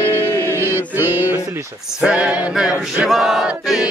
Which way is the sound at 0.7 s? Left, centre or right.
Right.